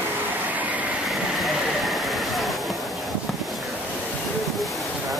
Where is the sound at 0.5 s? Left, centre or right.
Right.